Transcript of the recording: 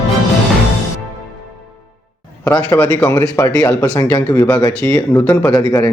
Rashtrawadi Congress party अल्पसंख्याक विभागाची नूतन पदाधिकाऱ्यांची.